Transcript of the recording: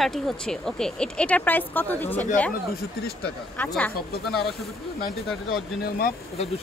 30 হচ্ছে। ওকে, এটার প্রাইস কত দিচ্ছেন ভাইয়া? আপনার 230 টাকা। আচ্ছা। সব দোকানে 250 বিক্রি, 90-30 অরিজিনাল মাপ, এটা।